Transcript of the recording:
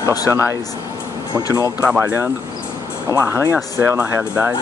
Profissionais continuam trabalhando. É um arranha-céu na realidade.